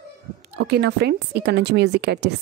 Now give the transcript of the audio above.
ఓకేనా ఫ్రెండ్స్, ఇక్కడ నుంచి మ్యూజిక్ యాడ్ చేస్తాను.